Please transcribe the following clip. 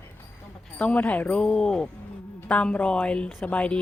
ต้องมาถ่ายรูป ตามรอยสบายดี